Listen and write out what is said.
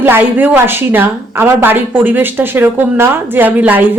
লাইভেও আসি না, আমার বাড়ির পরিবেশটা সেরকম না যে আমি লাইভে।